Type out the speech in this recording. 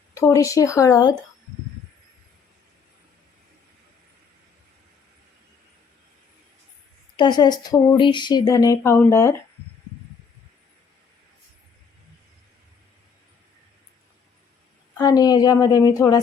थोडीशी हळद, तसेच थोडीशी धने पावडर आणि याच्यामध्ये मी थोडा.